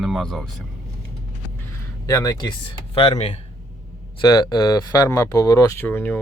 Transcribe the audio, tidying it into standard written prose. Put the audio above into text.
Нема зовсім. Я на якійсь фермі. Це ферма по вирощуванню.